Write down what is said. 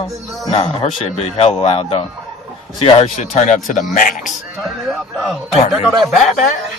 Nah, her shit be hella loud though. She got her shit turned up to the max. Turn it up though. Hey, there go that bad bad.